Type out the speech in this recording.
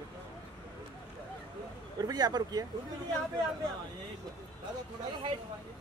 उर्फी जी यहाँ पर रुकिए।